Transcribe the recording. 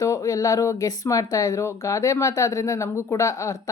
ಎಲ್ಲರೂ ಗೆಸ್ ಮಾಡ್ತಾಯಿದ್ರು. ಗಾದೆ ಮಾತಾದ್ರಿಂದ ನಮಗೂ ಕೂಡ ಅರ್ಥ.